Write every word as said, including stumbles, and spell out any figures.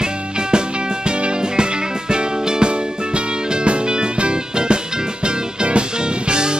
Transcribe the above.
(no speech)